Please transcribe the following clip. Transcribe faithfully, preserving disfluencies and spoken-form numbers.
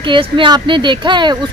Case में आपने देखा है उस।